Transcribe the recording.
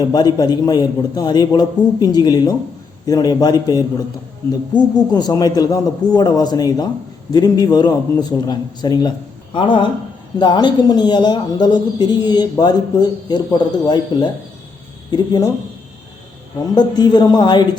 பாதிப்பு அதிகமாக ஏற்படுத்தும். அதே போல் பூ பிஞ்சுகளிலும் இதனுடைய பாதிப்பை ஏற்படுத்தும். இந்த பூ பூக்கும் சமயத்தில் தான் அந்த பூவோட வாசனை தான் விரும்பி வரும் அப்படின்னு சொல்கிறாங்க. சரிங்களா? ஆனால் இந்த ஆனைக்கம்பனியால் அந்தளவுக்கு பெரிய பாதிப்பு ஏற்படுறதுக்கு வாய்ப்பு இல்லை. இருப்பினும் ரொம்ப தீவிரமாக ஆயிடுச்சு.